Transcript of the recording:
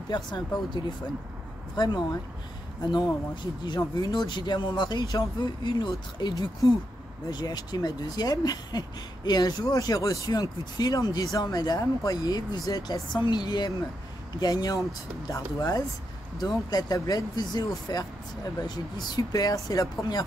Super sympa au téléphone. Vraiment, hein. Ah non, moi, j'ai dit j'en veux une autre. J'ai dit à mon mari, j'en veux une autre. Et du coup, j'ai acheté ma deuxième. Et un jour, j'ai reçu un coup de fil en me disant, Madame Royer, vous êtes la 100 millième gagnante d'ardoise, donc la tablette vous est offerte. Eh ben, j'ai dit super, c'est la première